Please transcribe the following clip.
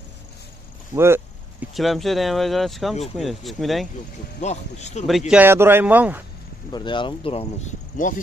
Bu ikkilamchi degan vajlar chiqami, chiqmaydi? Chiqmaydi. Yo'q, yo'q. Naq, 1-2 oy duraymi bormi? 1,5 duramiz.